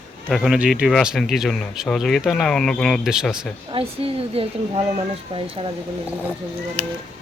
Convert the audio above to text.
তো এখন যে ইউটিউবে আসলেন কি জন্য, সহযোগিতা না অন্য কোনো উদ্দেশ্য আছে? আইসি যদি একজন ভালো মানুষ পাই, সারা জীবনের জীবন সঙ্গী বানিয়ে।